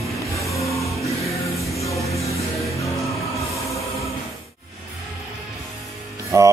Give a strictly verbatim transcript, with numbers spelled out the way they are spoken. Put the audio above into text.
All